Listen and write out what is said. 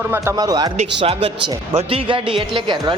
માં તમારું હાર્દિક સ્વાગત છે. બધી ગાડી એટલે કે.